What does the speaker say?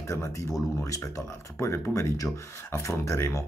Alternativo l'uno rispetto all'altro. Poi nel pomeriggio affronteremo.